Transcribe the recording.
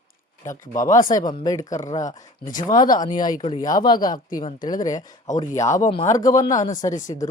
Doctor Baba Saheb ಅಂಬೇಡ್ಕರ್ರ ನಿಜವಾದ ಅನುಯಾಯಿಗಳು ಯಾವಾಗ ಆಗ್ತೀವಿ ಅಂತ ಹೇಳಿದ್ರೆ, ಅವರು ಯಾವ ಮಾರ್ಗವನ್ನು ಅನುಸರಿಸಿದರು.